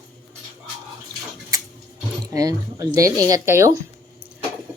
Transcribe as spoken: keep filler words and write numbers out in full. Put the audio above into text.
Ayan. And then, ingat kayo.